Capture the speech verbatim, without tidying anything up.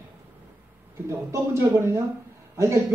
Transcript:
근데 어떤 문자를 보내냐? 아이가.